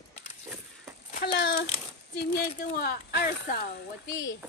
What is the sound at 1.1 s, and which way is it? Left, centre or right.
Speech, left.